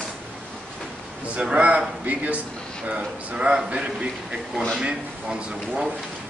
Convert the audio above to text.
There are very big economy on the world.